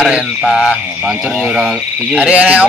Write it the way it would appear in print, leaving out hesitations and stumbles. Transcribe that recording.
Perintah. Pancer ya ora piye. Hari enek.